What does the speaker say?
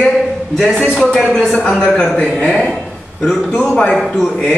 जैसे इसको कैलकुलेशन अंदर करते हैं, √2 by 2a।